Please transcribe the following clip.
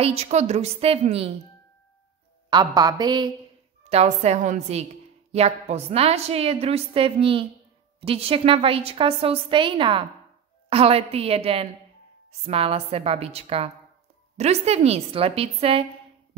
Vajíčko družstevní. A babi, ptal se Honzík, jak poznáš, že je družstevní? Vždyť všechna vajíčka jsou stejná. Ale ty jeden, smála se babička. Družstevní slepice.